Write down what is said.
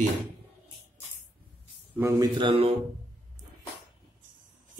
मग मित्रांनो.